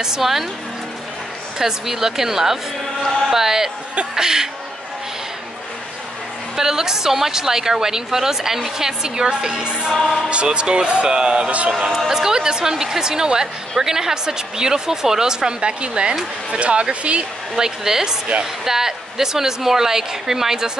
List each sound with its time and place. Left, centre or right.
0.0 s speech: centre
1.6 s a woman's voice: centre
3.3 s a sound: centre
4.1 s a woman's voice: centre
6.5 s a woman's voice: centre; by 11.7 s right
12.0 s a woman's voice: centre
15.6 s speech: right
17.6 s a woman's voice: centre